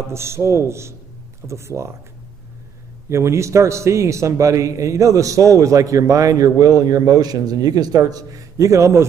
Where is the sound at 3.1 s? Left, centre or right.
Right.